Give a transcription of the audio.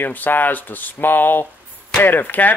Medium size to small head of cabbage.